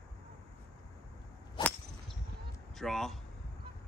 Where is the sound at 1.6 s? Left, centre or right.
Centre.